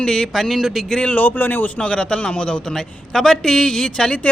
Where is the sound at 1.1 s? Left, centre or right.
Left.